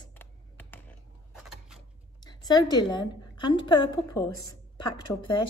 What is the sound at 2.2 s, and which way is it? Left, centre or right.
A woman's voice, centre.